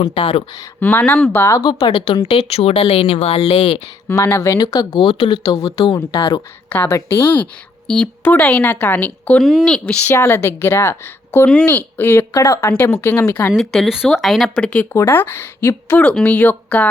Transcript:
ఉంటారు. మనం బాగుపడుతుంటే చూడలేని వాళ్ళే మన వెనుక గోతులు తవ్వుతూ ఉంటారు. కాబట్టి ఇప్పుడైనా కానీ కొన్ని విషయాల దగ్గర కొన్ని ఎక్కడ అంటే ముఖ్యంగా మీకు అన్నీ తెలుసు, అయినప్పటికీ కూడా ఇప్పుడు మీ యొక్క.